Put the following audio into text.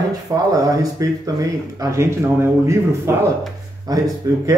A gente fala a respeito também, a gente não, né? O livro fala a respeito, eu quero.